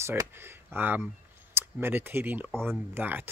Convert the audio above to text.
Start meditating on that.